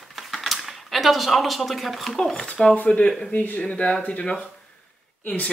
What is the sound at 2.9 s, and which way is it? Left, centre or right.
Speech, left.